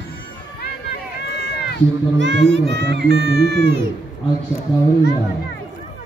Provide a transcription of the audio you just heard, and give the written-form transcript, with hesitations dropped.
191 también de Mitre, Aixa Cabrera.